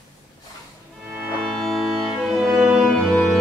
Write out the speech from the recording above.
(no speech)